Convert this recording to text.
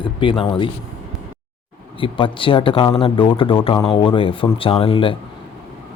Skip ചെയ്താൽ മതി. ഈ പച്ചയായിട്ട് കാണുന്ന ഡോട്ട് ഡോട്ടാണ് ഓരോ FM ചാനലിന്റെ.